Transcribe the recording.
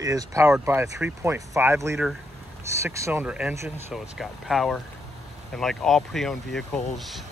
Is powered by a 3.5 liter six-cylinder engine, so it's got power. And like all pre-owned vehicles,